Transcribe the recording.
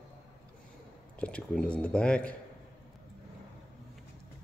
Electric windows in the back.